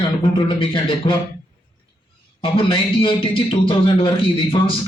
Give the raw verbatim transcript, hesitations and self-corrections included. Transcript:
అనుకుంటుండే మీకంటే ఎక్కువ. అప్పుడు నైంటీ ఎయిట్ నుంచి టూ థౌజండ్ వరకు ఈ రిఫార్మ్స్.